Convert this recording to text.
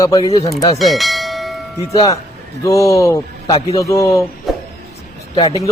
पालिकेची संडास आहे, तिचा जो टाकीचा जो स्टार्टिंग.